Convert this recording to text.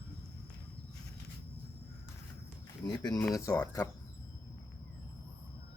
ตัวนี้เป็นมือสอดครับ